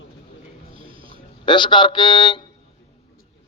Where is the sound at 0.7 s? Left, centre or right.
Right.